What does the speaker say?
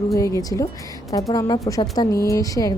হয়ে গেছিলো। তারপর আমরা প্রসাদটা নিয়ে এসে।